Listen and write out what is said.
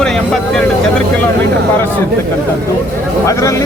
182 ಚದರ kilometre forest ಇರ್ತಕ್ಕಂಥದ್ದು. ಅದರಲ್ಲಿ.